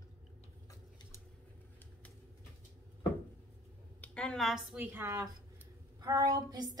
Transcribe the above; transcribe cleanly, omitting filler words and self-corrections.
And last we have Pearl.